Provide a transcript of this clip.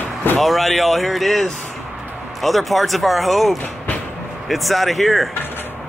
Alrighty, y'all, here it is. Other parts of our Hobe. It's out of here.